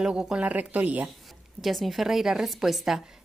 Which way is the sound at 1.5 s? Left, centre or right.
Centre.